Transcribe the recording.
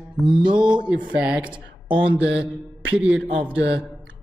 No effect on the period of the